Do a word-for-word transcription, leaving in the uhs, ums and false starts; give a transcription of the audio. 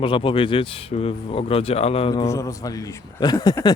Można powiedzieć, w ogrodzie, ale no, My dużo rozwaliliśmy.